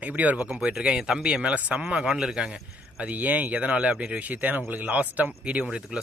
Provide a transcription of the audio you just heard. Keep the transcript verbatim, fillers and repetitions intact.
இப்படி ஒரு பக்கம் போயிட்டுருக்கேன். என் தம்பி என் மேலே செம்ம காண்டில் இருக்காங்க. அது ஏன், எதனால் அப்படின்ற விஷயத்த நான் உங்களுக்கு லாஸ்ட்டாக வீடியோ முடிக்கிறதுக்குள்ளே.